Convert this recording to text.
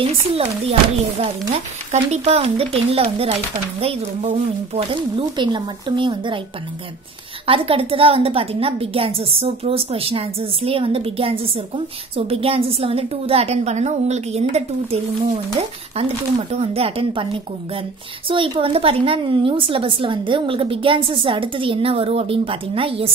பென்சிலில் வந்து யாரும் எழுதாதீங்க, கண்டிப்பாக வந்து பெனில் வந்து ரைட் பண்ணுங்கள். இது ரொம்பவும் இம்பார்ட்டன்ட். ப்ளூ பெனில் மட்டுமே வந்து ரைட் பண்ணுங்கள். அதுக்கு அடுத்ததாக வந்து பார்த்தீங்கன்னா big answers. So prose question ஆன்சர்ஸ்லேயே வந்து பிக் ஆன்சர்ஸ் இருக்கும். ஸோ பிக் ஆன்சர்ஸில் வந்து 2 தான் அட்டன் பண்ணணும். உங்களுக்கு எந்த 2 தெரியுமோ வந்து அந்த 2 மட்டும் வந்து அட்டன் பண்ணிக்கோங்க. ஸோ இப்போ வந்து பார்த்தீங்கன்னா நியூ சிலபஸில் வந்து உங்களுக்கு பிக் ஆன்சர்ஸ் அடுத்தது என்ன வரும் அப்படின்னு பார்த்தீங்கன்னா.